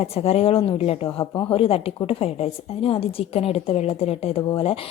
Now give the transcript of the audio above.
പച്ചക്കറികളൊന്നും ഇല്ല കേട്ടോ. അപ്പോൾ ഒരു തട്ടിക്കൂട്ട് ഫ്രൈഡ് റൈസ്. അതിന് ആദ്യം ചിക്കൻ എടുത്ത് വെള്ളത്തിലിട്ട് ഇതുപോലെ.